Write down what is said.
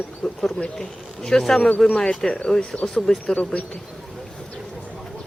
Кормити? Що саме ви маєте ось особисто робити?